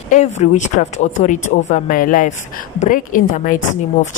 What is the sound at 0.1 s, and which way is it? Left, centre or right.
Speech, left.